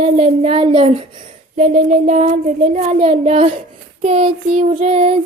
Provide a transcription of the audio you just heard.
Ля-ля-ля-ля. Ля-ля-ля-ля-ля-ля-ля-ля. Кеті вже.